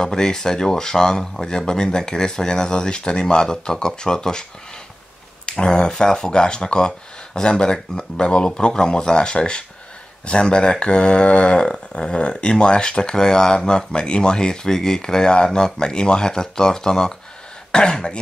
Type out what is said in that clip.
Része gyorsan, hogy ebben mindenki részt vegyen, ez az Isten imádattal kapcsolatos felfogásnak az emberekbe való programozása, és az emberek ima estekre járnak, meg ima hétvégékre járnak, meg ima hetet tartanak, meg.